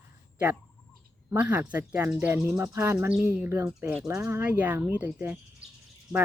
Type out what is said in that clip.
จัด มหัศจรรย์แดนหิมพานต์มันมีเรื่องแปลกหลายอย่างมีตั้งแต่ บ้าน